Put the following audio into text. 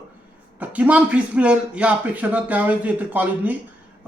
तर किमान फीस मिळेल या अपेक्षेनं त्यावेळेस जे ते कॉलेजनी.